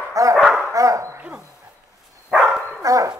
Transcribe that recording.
Come on.